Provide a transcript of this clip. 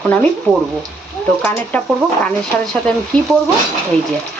এখন আমি পরবো। তো কানেরটা পরবো, কানের সাথে সাথে আমি কি পরবো, এই যে।